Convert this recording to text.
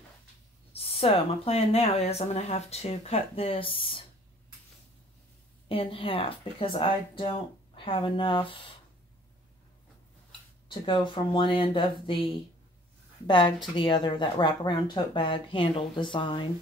So my plan now is I'm going to have to cut this in half because I don't have enough to go from one end of the bag to the other, that wraparound tote bag handle design.